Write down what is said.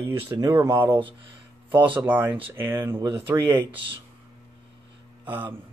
Use the newer models, faucet lines, and with a 3/8.